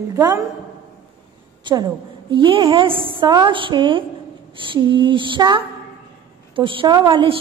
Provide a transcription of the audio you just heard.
शलगम। चलो ये है स शे शीशा, तो श वाले।